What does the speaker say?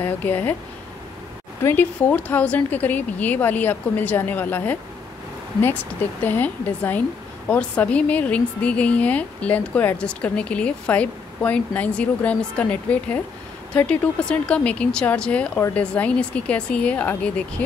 गया है। 24,000 के करीब ये वाली आपको मिल जाने वाला है। नेक्स्ट देखते हैं डिज़ाइन, और सभी में रिंग्स दी गई हैं लेंथ को एडजस्ट करने के लिए। 5.90 ग्राम इसका नेट वेट है, 32% का मेकिंग चार्ज है। और डिज़ाइन इसकी कैसी है आगे देखिए।